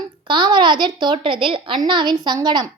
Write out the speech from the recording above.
காமராஜர் தோற்றதில் அண்ணாவின் சங்கடம்.